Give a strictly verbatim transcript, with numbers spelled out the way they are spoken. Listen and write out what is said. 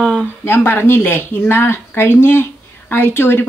ഞാൻ പറഞ്ഞില്ലേ, ഇന്നാ കഴിഞ്ഞ ആഴ്ച ഒരു.